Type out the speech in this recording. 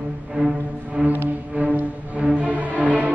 (no speech)